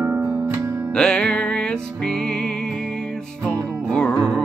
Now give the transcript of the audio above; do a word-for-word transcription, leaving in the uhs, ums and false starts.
There is peace for the world.